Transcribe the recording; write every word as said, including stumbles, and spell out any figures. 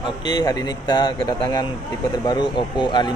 Oke, hari ini kita kedatangan tipe terbaru Oppo A lima.